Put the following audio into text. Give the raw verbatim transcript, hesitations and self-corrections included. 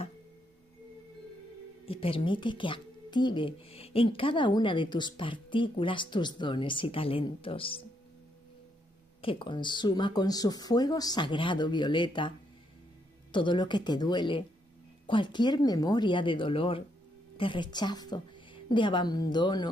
Y permite que active en cada una de tus partículas tus dones y talentos. Que consuma con su fuego sagrado violeta todo lo que te duele, cualquier memoria de dolor, de rechazo, de abandono.